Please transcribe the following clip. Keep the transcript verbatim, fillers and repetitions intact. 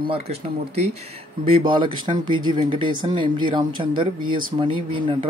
M R Krishnamurthy, P Balakrishnan, P G Venkatesan, M G Ramachandar, V S Mani, V Natarajan.